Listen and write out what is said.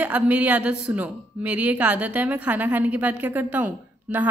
अब मेरी आदत सुनो, मेरी एक आदत है, मैं खाना खाने के बाद क्या करता हूँ, नहा।